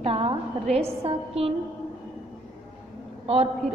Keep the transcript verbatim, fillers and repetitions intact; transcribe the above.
टा रे साकिन और फिर।